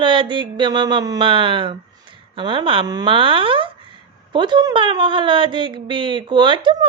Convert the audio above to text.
দেখবে আমার মাম্মা, আমার মাম্মা প্রথমবার মহালয়া দেখবে। কত।